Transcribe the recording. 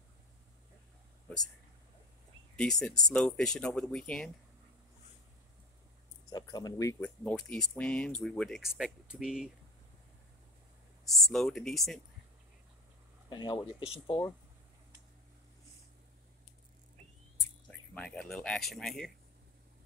It was decent slow fishing over the weekend. This upcoming week with northeast winds, we would expect it to be slow to decent, depending on what you're fishing for. So you might got a little action right here.